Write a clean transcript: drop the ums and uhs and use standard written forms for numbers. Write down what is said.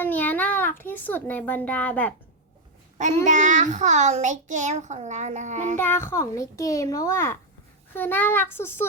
เนี้ยน่ารักที่สุดในบรรดาแบบ บรรดาของในเกมของเรานะคะ บรรดาของในเกมแล้วอะคือน่ารักสุดๆ